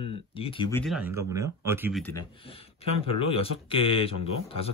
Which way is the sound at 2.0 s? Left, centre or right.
Centre.